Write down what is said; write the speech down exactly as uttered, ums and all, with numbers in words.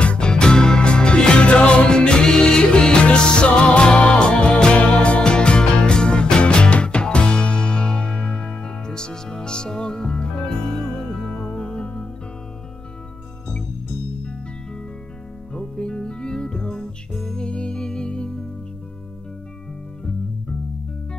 You don't need a song. But this is my song for you alone, hoping you don't change.